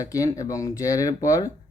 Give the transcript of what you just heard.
সাকিন এবং জেরের পর।